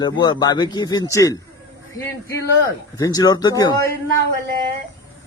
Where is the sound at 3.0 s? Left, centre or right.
Centre.